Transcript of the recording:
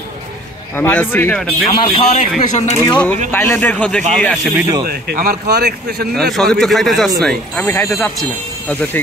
আমি আছি। আমার খাওয়ার এক্সপ্রেশনটা নিও, তাইলে দেখো যে কি আসে ভিডিও। আমার খাওয়ার এক্সপ্রেশন নিলে। সজীব তো খাইতে চাস নাই। আমি খাইতে চাচ্ছি না। আচ্ছা ঠিক।